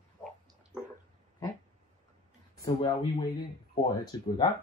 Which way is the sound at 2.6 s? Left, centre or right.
Centre.